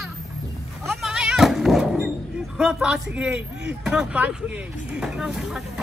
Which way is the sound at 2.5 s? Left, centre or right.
Centre.